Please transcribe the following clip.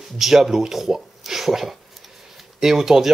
Diablo 3. Voilà. Et autant dire